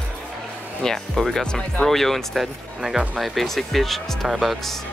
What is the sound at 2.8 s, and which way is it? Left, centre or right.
Speech, centre.